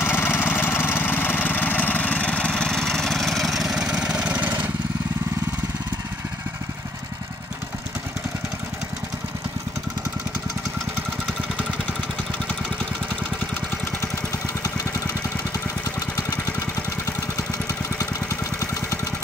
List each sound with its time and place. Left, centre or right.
0.0 s engine: left; by 4.5 s centre
16.3 s engine: left